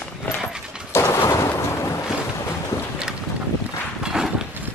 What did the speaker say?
(no speech)